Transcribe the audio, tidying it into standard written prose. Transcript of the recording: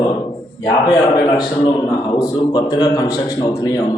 50-60 లక్షల్లో ఉన్న హౌస్ కొత్తగా కన్స్ట్రక్షన్ అవుతున్నాయి.